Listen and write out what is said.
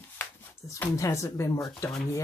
This one hasn't been worked on yet.